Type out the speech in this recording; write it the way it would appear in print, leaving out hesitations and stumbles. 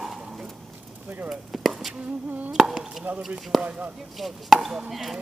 Cigarette. Mm-hmm. There's another reason why not to smoke. It goes off.